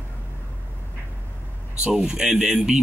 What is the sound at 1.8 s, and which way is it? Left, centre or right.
Speech, centre.